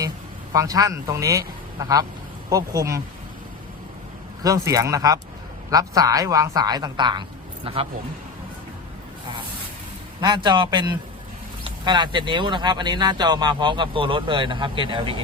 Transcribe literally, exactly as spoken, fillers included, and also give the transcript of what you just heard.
ฟังก์ชันตรงนี้นะครับ ควบคุม เครื่องเสียงนะครับ รับสายวางสายต่างๆนะครับผม อ่า หน้าจอเป็น ขนาด เจ็ด นิ้วนะครับ อันนี้หน้าจอมาพร้อมกับตัวรถเลยนะครับเกรด LDA.